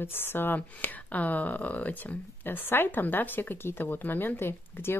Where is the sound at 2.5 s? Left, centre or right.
Left.